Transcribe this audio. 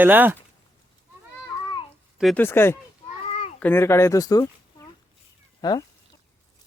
तू येतोस काय? कणीर काढा येतोस तू? हा.